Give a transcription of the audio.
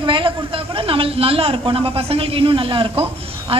வேலை கொடுத்தா கூட நம்ம நல்லா இருக்கும், நம்ம பசங்களுக்கு இன்னும் நல்லா இருக்கும்.